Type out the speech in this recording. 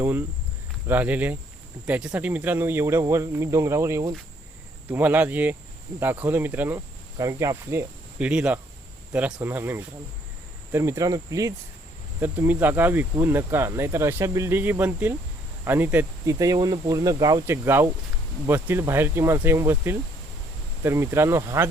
येऊन राहिलेले आहे. त्याच्यासाठी मित्रांनो, एवढ्या वर मी डोंगरावर येऊन तुम्हाला जे दाखवलं मित्रांनो, कारण की आपले पिढीला त्रास होणार नाही मित्रांनो. तर मित्रांनो, प्लीज, तर तुम्ही जागा विकू नका, नाहीतर अशा बिल्डिंगी बनतील आणि त्या तिथं येऊन पूर्ण गावचे गाव बसतील, बाहेरची माणसं येऊन बसतील. तर मित्रांनो, हा.